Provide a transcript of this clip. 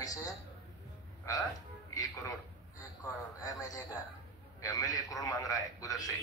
से? हाँ, 1 करोड़। 1 करोड़ एमएलए का। एमएलए 1 करोड़ मांग रहा है उधर से।